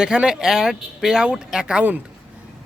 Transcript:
এখানে add pay out account.